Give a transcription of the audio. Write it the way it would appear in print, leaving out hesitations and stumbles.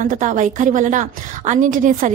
వైఖరి వలన అన్నింటినీ సరి.